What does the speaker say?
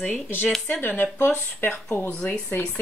J'essaie de ne pas superposer. C'est